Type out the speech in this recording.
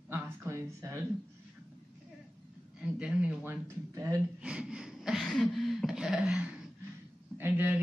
Osklen said. And then he went to bed. And then